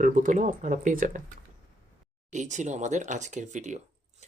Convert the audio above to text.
বোতলেও আপনারা পেয়ে যাবেন। এই ছিল আমাদের আজকের ভিডিও।